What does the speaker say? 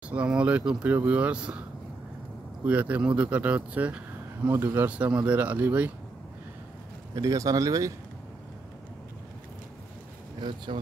আসসালামু আলাইকুম প্রিয় ভিউয়ার্স, কুয়াতে মধু কাটা হচ্ছে। মধু কাটছে আমাদের আলী ভাই। এদিকে আছেন আলী ভাই। এ হচ্ছে।